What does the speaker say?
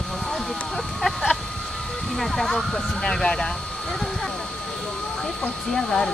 もう3時日向ぼっこしながら。結構艶がある。